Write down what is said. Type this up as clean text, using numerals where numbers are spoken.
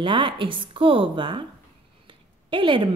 La escoba, el